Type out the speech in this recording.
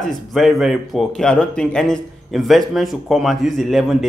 Is very, very poor. Okay, I don't think any investment should come out use 11 days.